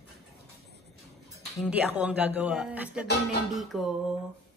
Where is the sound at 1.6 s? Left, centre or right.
Centre.